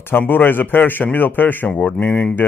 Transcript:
Tanbura is a Persian, Middle Persian word meaning the